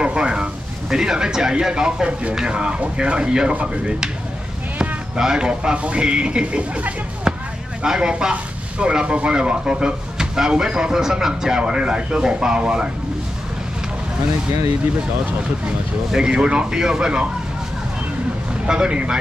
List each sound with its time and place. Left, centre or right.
0.0 s speech: centre
7.8 s speech: centre
16.1 s speech: centre
18.7 s speech: centre